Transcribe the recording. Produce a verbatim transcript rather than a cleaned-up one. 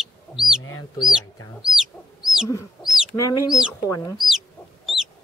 แม่ตัวใหญ่จัง แม่ไม่มีขน